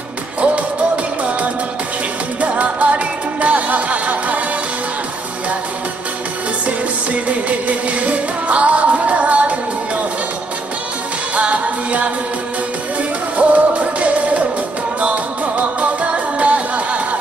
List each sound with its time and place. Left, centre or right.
2.4 s music: right
7.1 s music: right
11.3 s music: right
13.4 s music: right